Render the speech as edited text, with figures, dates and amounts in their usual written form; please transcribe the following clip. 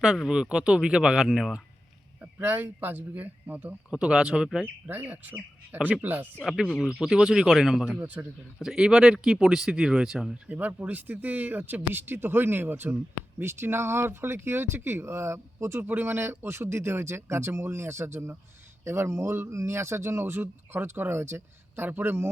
আপনার কত বিঘা বাগান নেওয়া? প্রায় 5 বিঘে মতো। কত গাছ হবে প্রায়? প্রায় 100 প্লাস। আপনি প্রতি বছরই করেন আম বাগান? বছরই করি। আচ্ছা, এইবারের কি পরিস্থিতি রয়েছে আমের? এবার পরিস্থিতি হচ্ছে বৃষ্টি তো হয়নি এবছর। বৃষ্টি না হওয়ার ফলে কি হয়েছে কি, প্রচুর পরিমাণে ওষুধ দিতে হয়েছে গাছে মোল নিয়ে আসার জন্য। এবার মোল নিয়ে আসার জন্য ওষুধ খরচ করা হয়েছে, তারপরে।